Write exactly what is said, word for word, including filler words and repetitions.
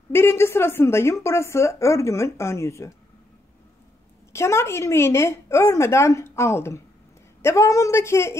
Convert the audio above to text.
Birinci sırasındayım. Burası örgümün ön yüzü. Kenar ilmeğini örmeden aldım. Devamındaki